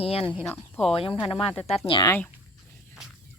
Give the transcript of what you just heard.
เฮียนพี่น้อง พ่อยังบ่ทันได้มาแต่ตัดหญ้าอยู่